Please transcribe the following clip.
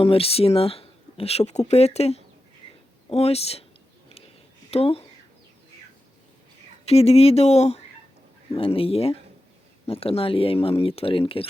Номер сіна, щоб купити. Ось, то під відео в мене є на каналі "Я і мамині тваринки".